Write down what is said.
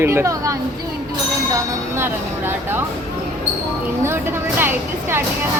5 minute പോലും ഉണ്ടോന്നൊന്നും അറിഞ്ഞൂടാ കേട്ടോ. ഇന്ന് തൊട്ട് നമ്മൾ ഡയറ്റ് സ്റ്റാർട്ട് ചെയ്യാൻ.